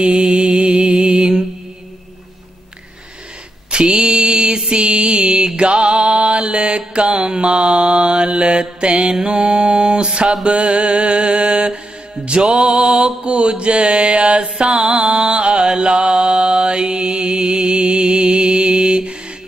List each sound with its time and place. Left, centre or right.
0.0 s mantra: right
3.7 s mantra: right
4.6 s music: right
5.6 s mantra: right